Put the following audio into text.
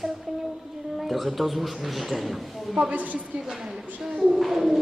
Trochę nie Trochę to złóż mu życzenia. Powiedz wszystkiego najlepszego.